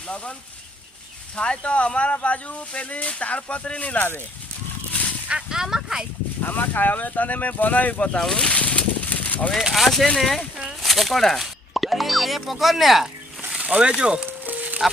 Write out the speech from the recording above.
લગન થાય તો અમારા બાજુ પેલી તાડપત્રી નહીં લાવે. આમાં ખાય. આમાં ખાય. હવે તને મેં બનાવી બતાવું. હવે આ છે ને પકોડા. અરે, અહીંયા પકડ ને આ. હવે જો. આ.